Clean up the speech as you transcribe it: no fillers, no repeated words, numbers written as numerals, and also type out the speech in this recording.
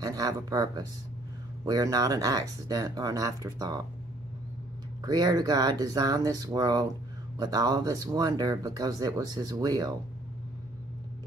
And have a purpose. We are not an accident or an afterthought. Creator God designed this world with all of its wonder because it was His will.